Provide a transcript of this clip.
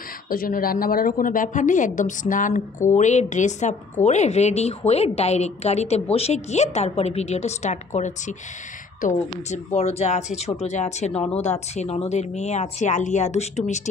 ওই জন্য রান্না বাড়ারও কোনো ব্যাপার নেই। একদম স্নান করে ড্রেস আপ করে রেডি হয়ে ডাইরেক্ট গাড়িতে বসে গিয়ে তারপরে ভিডিওটা স্টার্ট করেছি। তো বড় যা আছে, ছোটো যা আছে, ননদ আছে, ননদের মেয়ে আছে, আলিয়া, দুষ্টু মিষ্টি।